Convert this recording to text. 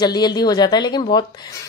जल्दी जल्दी हो जाता है, लेकिन बहुत।